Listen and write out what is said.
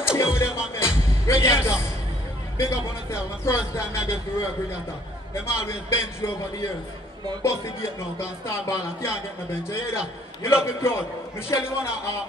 Stay with them and me. Regatta. Yes. Big up on yourself. My first time I get to work Regatta. Them always bench you over the years. But bust the gate now, because Star Baller can't get my bench. You hear that? You love the crowd. Michelle, you wanna